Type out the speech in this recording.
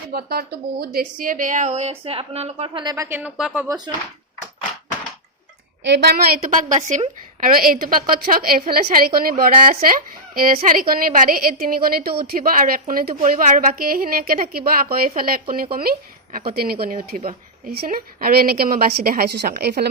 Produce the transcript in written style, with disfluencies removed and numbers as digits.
বতৰটো বহুত বেছিয়ে বেয়া হৈ আছে, আপোনালোকৰ ফালে বা কেনেকুৱা ক'বচোন। এইবাৰ মই এইটো পাক বাচিম আৰু এইটো পাকত চাওক, এইফালে চাৰিকণী বৰা আছে, এই চাৰিকণী বাৰী, এই তিনিকণীটো উঠিব আৰু এক কণীটো পৰিব আৰু বাকী এইখিনি একে থাকিব। আকৌ এইফালে এক কণী কমি আকৌ তিনিকণী উঠিব, দেখিছেনে? আৰু এনেকৈ মই বাচি দেখাইছোঁ, চাওক এইফালে।